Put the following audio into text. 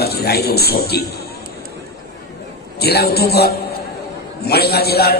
ৰাইজৰ ওচৰতে জিলা উদ্যোগত মৰিগাঁও জিলাৰ।